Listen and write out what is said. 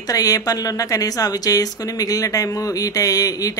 ఇతర ఏ పనులున్నా కనీసం అవి చేసుకుని మిగిలిన టైము ఈ.